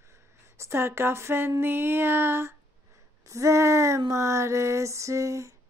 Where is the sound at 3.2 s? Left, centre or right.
Right.